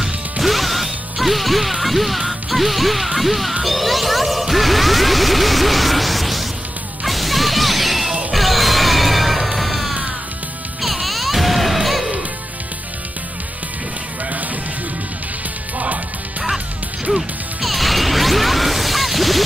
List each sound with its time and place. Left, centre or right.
0.0 s music: centre
10.8 s baby cry: centre
15.8 s music: right
17.1 s smash: centre